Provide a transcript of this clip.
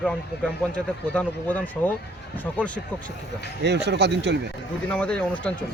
গ্রাম পঞ্চায়েতের প্রধান, উপপ্রধান সহ সকল শিক্ষক শিক্ষিকা। এই অনুষ্ঠান কদিন চলবে? দুদিন আমাদের এই অনুষ্ঠান চলবে।